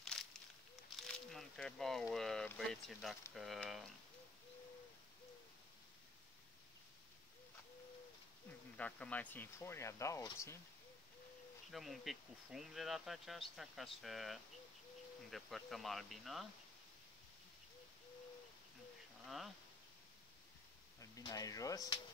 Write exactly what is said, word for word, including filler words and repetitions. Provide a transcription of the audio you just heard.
Mă întrebau băieții dacă, dacă mai țin folia, da, o țin. Dăm un pic cu fum de data aceasta ca să îndepărtăm albina. Așa. Albina e jos.